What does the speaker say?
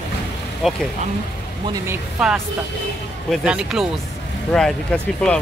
Okay. And money make faster than the clothes. Right, because people are